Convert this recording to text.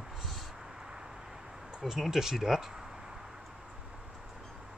Großen Unterschiede hat.